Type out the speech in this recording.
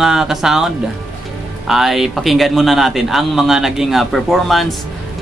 Mga ka-sound, ay pakinggan muna natin ang mga naging performance.